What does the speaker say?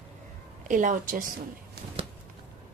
ఇలా వచ్చేస్తుంది.